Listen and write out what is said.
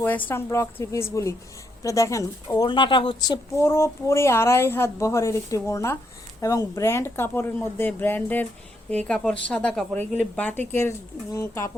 Western block three পিসগুলি দেখেন, ওড়নাটা হচ্ছে পুরোপুরি 2.5 হাত বহরের একটি ওড়না এবং ব্র্যান্ড কাপড়ের মধ্যে ব্র্যান্ডের এই কাপড়, সাদা কাপড়, এগুলি বাটিকের কাপড়।